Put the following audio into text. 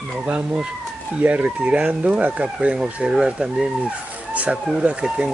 Nos vamos ya retirando. Acá pueden observar también mis sakuras que tengo.